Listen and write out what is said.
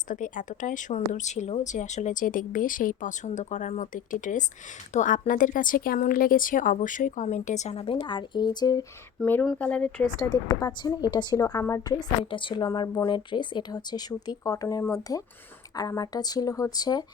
বাস্তবে এতটাই সুন্দর ছিল যে আসলে যে দেখবে সেই পছন্দ করার মতো একটি ড্রেস। তো আপনাদের কাছে কেমন লেগেছে অবশ্যই কমেন্টে জানাবেন। আর এই যে মেরুন কালারের ড্রেসটা দেখতে পাচ্ছেন, এটা ছিল আমার ড্রেস আর এটা ছিল আমার বোনের ড্রেস। এটা হচ্ছে সুতি কটনের মধ্যে, আর আমারটা ছিল হচ্ছে